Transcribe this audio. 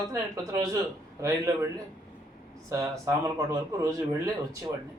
నేను ప్రతిరోజు రైల్లో వెళ్ళి సామర్లకోట వరకు రోజు వెళ్ళి వచ్చేవాడిని.